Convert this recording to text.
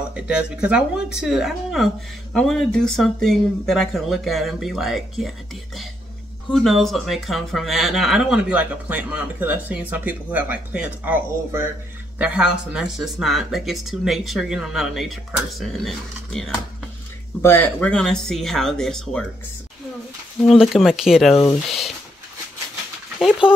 It does, because I want to, I don't know, I want to do something that I can look at and be like, yeah, I did that. Who knows what may come from that. Now, I don't want to be like a plant mom, because I've seen some people who have like plants all over their house, and that's just not, that gets too nature. You know, I'm not a nature person, and you know, but we're gonna see how this works. Look at my kiddos. Hey, Paul.